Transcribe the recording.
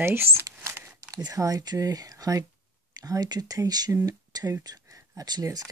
Base with hydration total. Actually, it's